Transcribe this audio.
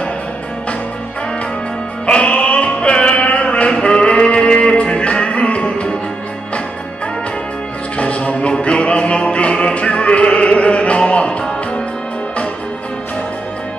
Comparing her to you. That's 'cause I'm no good to anyone.